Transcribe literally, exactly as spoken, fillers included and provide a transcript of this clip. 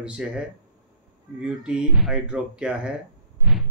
विषय है ब्यूटी आई ड्रॉप क्या है।